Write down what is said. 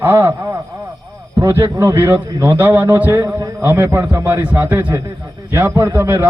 આ પ્રોજેક્ટનો વિરોધ નોંધાવવાનો છે. અમે પણ તમારી સાથે છે. જ્યાં પણ તમે.